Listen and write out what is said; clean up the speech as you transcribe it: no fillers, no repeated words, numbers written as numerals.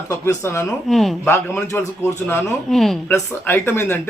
తక్కువ ఇస్తున్నాను. బాగా గమనించవలసి కోరుచున్నాను. ప్లస్ ఐటమ్ ఏంటంటే.